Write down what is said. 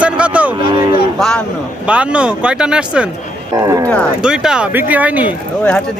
কত? 52। 52। কয়টা নেসছেন? দুইটা। বিক্রি হয়নি? ওই হাটে।